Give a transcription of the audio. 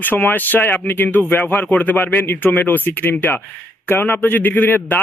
সমস্যায় আপনি কিন্তু ব্যবহার করতে পারবেন ইট্রোমেট ওসি ক্রিমটা। কারণ আপনার যদি দীর্ঘদিনের দাঁত